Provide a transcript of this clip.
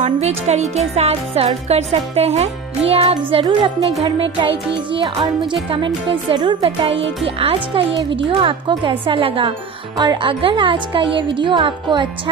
Nonveg करी के साथ सर्व कर सकते हैं। ये आप ज़रूर अपने घर में ट्राई कीजिए और मुझे कमेंट पे ज़रूर बताइए कि आज का ये वीडियो आपको कैसा लगा। और अगर आज का ये वीडियो आपको अच्छा